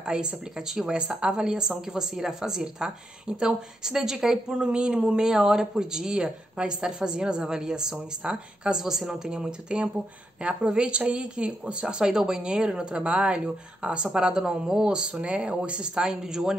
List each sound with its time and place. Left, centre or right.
0.0 s speech: right
8.2 s speech: right
8.7 s speech: centre; by 13.4 s right
14.0 s speech: centre
15.9 s speech: centre